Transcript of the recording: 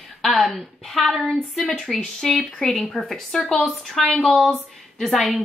Pattern, symmetry, shape, creating perfect circles, triangles, designing